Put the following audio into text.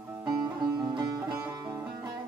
(no speech)